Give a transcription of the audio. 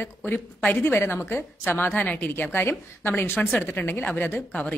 ഒരു പരിധി വരെ നമുക്ക് സമാധാനമായിട്ടിരിക്കാം. കാര്യം നമ്മൾ ഇൻഷുറൻസ് എടുത്തിട്ടുണ്ടെങ്കിൽ അവരത് കവർ ചെയ്യും.